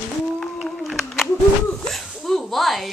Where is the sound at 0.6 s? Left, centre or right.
Centre.